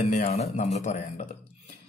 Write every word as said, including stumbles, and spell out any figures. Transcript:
തന്നെയാണ് നമ്മൾ പറയേണ്ടത്.